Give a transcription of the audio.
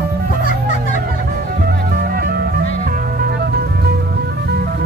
(no speech)